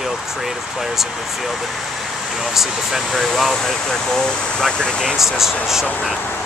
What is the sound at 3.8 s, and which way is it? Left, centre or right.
Speech, centre.